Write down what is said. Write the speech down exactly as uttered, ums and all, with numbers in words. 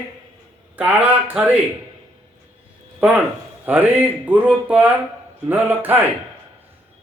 કાળા ખરી, પણ હરિ ગુરુ પર ન લખાય.